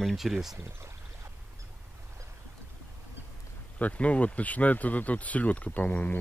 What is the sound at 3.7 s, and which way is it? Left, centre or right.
Speech, left.